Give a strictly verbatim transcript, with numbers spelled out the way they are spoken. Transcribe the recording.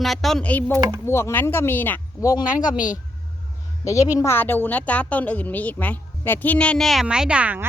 นะต้นไอ้บวกนั้นก็มีน่ะ วงนั้นก็มี เดี๋ยวยายพินพาดูนะจ๊ะต้นอื่นมีอีกไหมแต่ที่แน่ๆไม้ด่าง